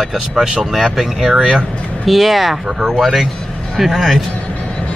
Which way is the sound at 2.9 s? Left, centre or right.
Centre.